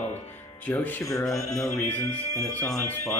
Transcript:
Joe Chavira, No Reasons, and it's on Spotify.